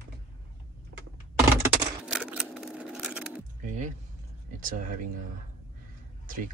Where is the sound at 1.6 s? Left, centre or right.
Centre.